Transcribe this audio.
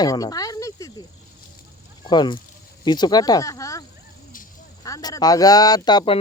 होणार. बाहेर निघते ती. कोण? पिचू काटा? हा, अंधारात. अगं, आता आपण.